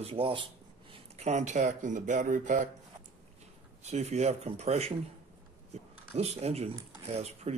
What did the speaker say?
Has lost contact in the battery pack. See if you have compression. This engine has pretty